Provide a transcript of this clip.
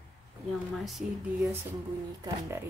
yang masih dia sembunyikan dari.